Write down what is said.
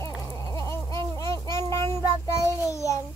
นั่นบอกเรียน